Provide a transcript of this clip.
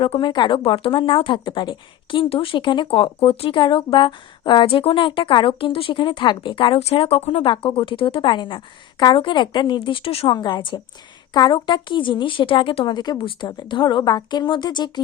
রকমের কারক বর্তমান নাও থাকতে পারে, কিন্তু সেখানে কর্তৃকারক বা যে কোনো একটা কারক কিন্তু সেখানে থাকবে। কারক ছাড়া কখনো বাক্য গঠিত হতে পারে না। কারকের একটা নির্দিষ্ট সংজ্ঞা আছে। কারকটা কি জিনিস সেটা আগে তোমাদেরকে বুঝতে হবে। ধরো বাক্যের মধ্যে যে